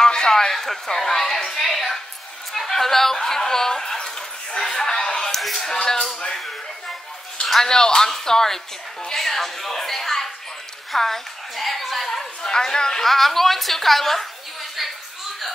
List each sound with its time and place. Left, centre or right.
0.0 s speech: left
3.2 s a sound: centre
5.7 s speech: centre
7.6 s speech: centre
12.1 s speech: centre
13.0 s speech: centre